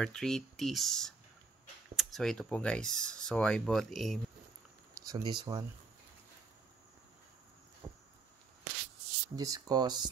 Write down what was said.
3 T's. So ito po guys. So I bought a, so this one. This cost